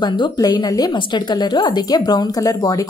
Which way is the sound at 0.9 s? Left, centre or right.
Left.